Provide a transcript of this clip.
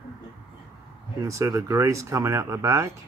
You can see the grease coming out the back.